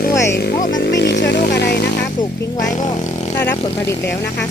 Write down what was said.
ด้วย เพราะมันไม่มีเชื้อโรคอะไรนะคะ ปลูกทิ้งไว้ก็ได้รับผลผลิตแล้วนะคะ